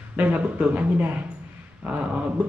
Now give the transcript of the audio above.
Đây là bức tượng A Di Đà. Bức